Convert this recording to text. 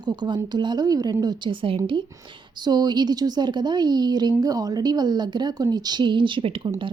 ఒక 1 తులాలో ఇవి రెండు వచ్చేసాయండి. సో ఇది చూసారు కదా, ఈ రింగ్ ఆల్రెడీ వాళ్ళ దగ్గర కొన్ని చేయించి పెట్టుకుంటారు.